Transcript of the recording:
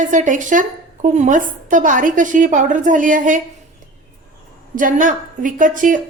याचं टेक्स्चर खूप मस्त बारीक अशी पावडर झाली आहे. ज्यांना विकतची